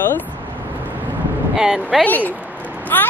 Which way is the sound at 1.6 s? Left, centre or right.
Centre.